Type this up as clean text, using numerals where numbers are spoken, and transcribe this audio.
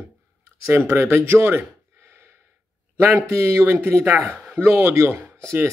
sempre peggiore. L'anti-juventinità, l'odio si è